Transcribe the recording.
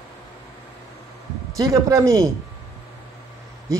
Diga pra mim. E